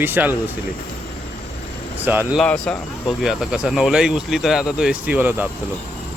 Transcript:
विशाल घुसली. चालला असा, बघूया आता कसा. नवलाई घुसली तर आता तो ST वाला दाबतलो.